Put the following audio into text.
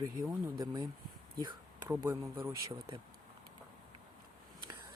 Регіону, де ми їх пробуємо вирощувати.